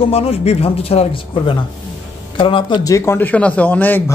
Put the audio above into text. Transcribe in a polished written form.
মানুষ বিভ্রান্ত ছাড়া আর কিছু করবে না, কারণ আপনার যে কন্ডিশন আছে অনেক।